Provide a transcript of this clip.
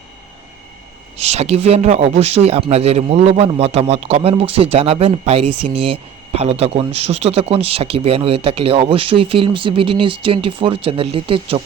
সাকিবিয়ানরা অবশ্যই আপনাদের মূল্যবান মতামত কমেন্ট বক্সে জানাবেন পাইরেসি নিয়ে। ভালো থাকুন, সুস্থ থাকুন। সাকিবিয়ান হয়ে থাকলে অবশ্যই films BD news 24 চ্যানেলটিতে চোখ।